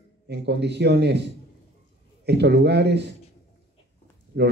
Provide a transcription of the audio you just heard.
En condiciones estos lugares.